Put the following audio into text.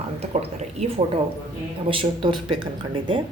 ಅಂತ ಕೊಡ್ತಾರೆ. ಈ ಫೋಟೋ ಅವಶ್ಯ ತೋರಿಸ್ಬೇಕು ಅಂದ್ಕೊಂಡಿದ್ದೆ.